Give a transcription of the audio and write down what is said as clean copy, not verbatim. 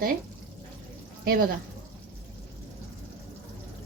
हे बघा.